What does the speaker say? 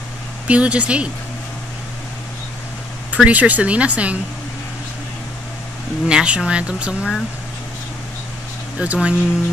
People just hate. Pretty sure Selena sang national anthem somewhere. It was the one.